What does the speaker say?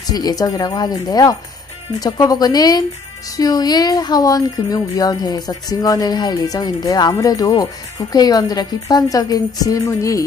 예정이라고 하는데요. 저커버그는 수요일 하원 금융위원회에서 증언을 할 예정인데요. 아무래도 국회의원들의 비판적인 질문이